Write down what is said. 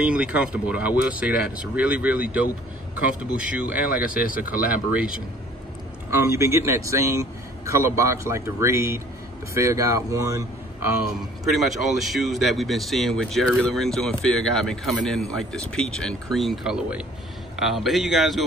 Extremely comfortable though, I will say that. It's a really, really dope, comfortable shoe, and like I said, it's a collaboration. You've been getting that same color box like the Raid, the Fear God 1. Pretty much all the shoes that we've been seeing with Jerry Lorenzo and Fear God have been coming in like this peach and cream colorway. But here you guys go.